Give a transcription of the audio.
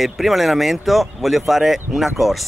Il primo allenamento voglio fare una corsa.